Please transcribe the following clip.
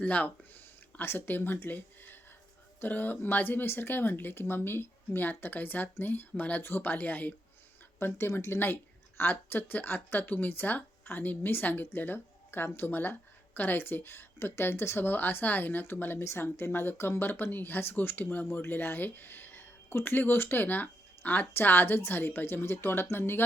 लाव, असं ते म्हटले. तर माझे मिस्टर काय म्हटले की मम्मी, मी आत्ता काही जात नाही, मला झोप आली आहे. पण ते म्हटले नाही, आजचंच आत्ता तुम्ही जा आणि मी सांगितलेलं काम तुम्हाला करायचे. पण त्यांचा स्वभाव असा आहे ना, तुम्हाला मी सांगते, माझं कंबर पण ह्याच गोष्टीमुळं मोडलेलं आहे. कुठली गोष्ट आहे ना, आजच्या आजच झाली पाहिजे, म्हणजे तोंडातनं निघालं.